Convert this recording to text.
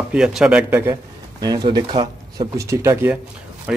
काफ़ी अच्छा बैकपैक है, मैंने तो देखा सब कुछ ठीक ठाक ही है। और।